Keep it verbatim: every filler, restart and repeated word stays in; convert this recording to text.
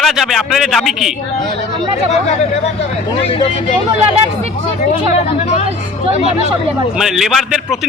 যাবে? আপনাদের দাবি কি? আমরা যাবো। কোনো লিডারশিপ কিছু হবে না, যতজন যাবে সব লেবার। মানে লেবারদের প্রতি।